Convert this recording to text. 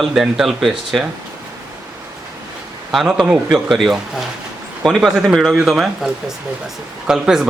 Dental paste છે, આનો તમે ઉપયોગ કર્યો? હા. કોની પાસેથી મેળવ્યું તમે? કલ્પેશભાઈ પાસે. કલ્પેશ.